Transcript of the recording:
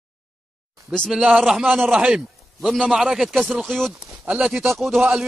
بسم الله الرحمن الرحيم. ضمن معركة كسر القيود التي تقودها.